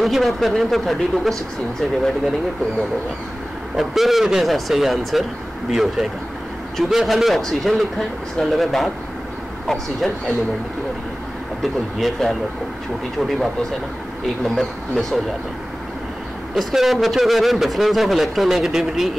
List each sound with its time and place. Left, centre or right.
0.0 s a man's voice: centre
3.7 s a man's voice: centre
11.6 s a man's voice: centre
14.4 s a man's voice: centre
16.5 s a man's voice: centre